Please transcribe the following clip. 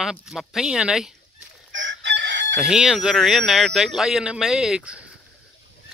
My pen, eh? The hens that are in there, they laying them eggs.